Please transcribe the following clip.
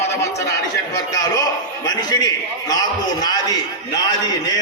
మదమత్సర అరిషడ్ వర్గాలు మనిషిని నాకు నాది నాది.